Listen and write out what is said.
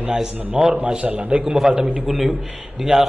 Nice na noor, macha Allah. Ndey Kumba Fall tamit di ko nuyu, di ñaan.